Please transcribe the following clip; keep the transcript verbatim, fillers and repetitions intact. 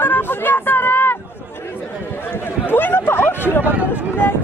Πού είναι ο πα... Όχι ρε, ο πατέρας μου είναι.